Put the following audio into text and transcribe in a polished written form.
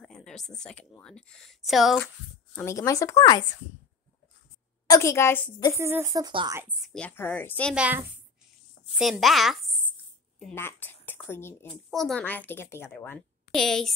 And there's the second one. So, let me get my supplies. Okay, guys, this is the supplies. We have her sandbaths, and mat to clean. And hold on, I have to get the other one. Okay,